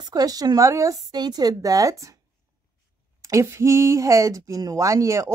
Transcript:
Next question, Marius stated that if he had been 1 year